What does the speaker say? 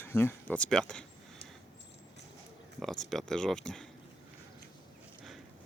Ні, 25. 25 жовтня.